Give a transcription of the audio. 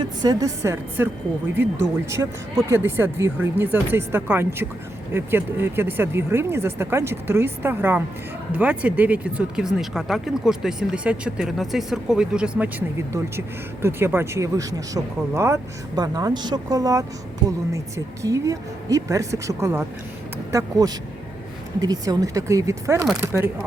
Це десерт сирковий від Дольче по 52 гривні за цей стаканчик. 52 гривні за стаканчик 300 грам, 29% знижка. А так він коштує 74. Ну, цей сирковий дуже смачний від Дольче. Тут я бачу, є вишня шоколад, банан шоколад, полуниця ківі і персик шоколад. Також, дивіться, у них такий від ферма, тепер.